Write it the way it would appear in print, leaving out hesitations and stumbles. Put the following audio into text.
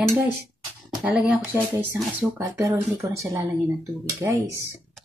Yan guys, lalagyan ko siya guys ng asukal pero hindi ko na siya lalagyan ng tubig guys.